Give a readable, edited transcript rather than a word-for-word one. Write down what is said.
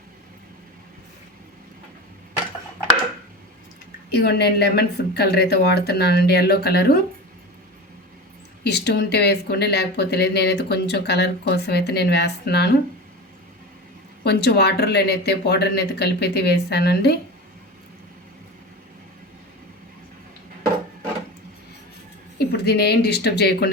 ఇదిగోండి, నేను lemon food colour అయితే వాడుతున్నానండి, ఎల్లో కలరు. ఇష్టం ఉంటే వేసుకోండి, లేకపోతే లేదు. నేనైతే కొంచెం కలర్ కోసం అయితే నేను వేస్తున్నాను. కొంచెం వాటర్లోనైతే పౌడర్ని అయితే కలిపి అయితే వేసానండి. ఇప్పుడు దీన్ని ఏం డిస్టర్బ్ చేయకుండా.